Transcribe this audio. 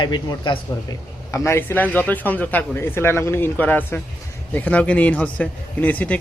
Hybrid mode কাজ করবে। আপনার এসি লাইন যতই সংযোগ থাকুন, এসি লাইন কিন্তু ইন করা আছে, এখানেও কিন্তু ইন হচ্ছে, কিন্তু এসিতে।